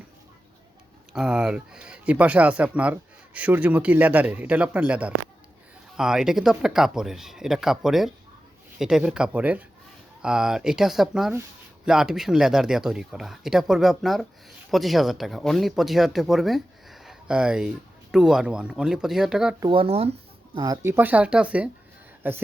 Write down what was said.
আর এই পাশে আছে আপনার সূর্যমুখী লেদারের, এটা হলো আপনার লেদার। আর এটা কিন্তু আপনার কাপড়ের, এটা কাপড়ের, এই টাইপের কাপড়ের। আর এটা আছে আপনার আর্টিফিশিয়াল লেদার দেওয়া তৈরি করা। এটা পড়বে আপনার 25,000 টাকা, অনলি 25,000 টাকা পড়বে। এই 211, অনলি 25,000 টাকা, 211। আর এই পাশে আরেকটা আছে।